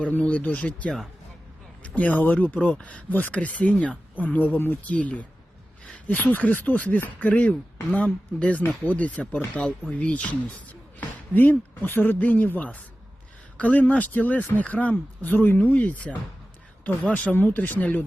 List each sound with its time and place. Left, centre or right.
0.2 s speech: left
2.0 s speech: left
3.1 s speech: left
4.9 s speech: left
5.8 s a sound: centre
6.1 s speech: left
11.3 s speech: left